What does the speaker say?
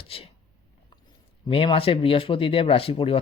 মে মাসে বৃহস্পতিদেব রাশি পরিবর্তন।